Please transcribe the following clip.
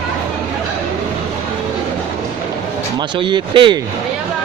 Masuk YT.